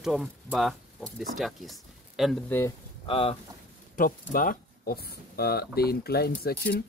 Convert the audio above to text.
Bottom bar of the staircase and the top bar of the inclined section.